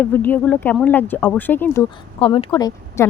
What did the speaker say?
ভিডিওগুলো কেমন লাগছে অবশ্যই কিন্তু কমেন্ট করে জানাবেন।